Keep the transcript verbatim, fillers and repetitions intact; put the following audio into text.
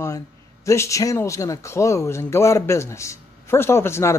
This channel is gonna close and go out of business. First off, it's not a